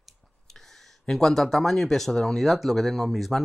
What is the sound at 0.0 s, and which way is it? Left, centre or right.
Speech, centre.